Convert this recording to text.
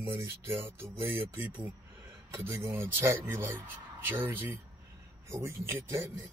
Money, stay out the way of people, because they're going to attack me like Jersey. Yo, we can get that nigga.